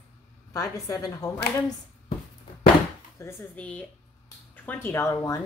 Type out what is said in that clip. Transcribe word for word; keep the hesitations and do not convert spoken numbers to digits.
Five to seven home items. So this is the twenty dollar one.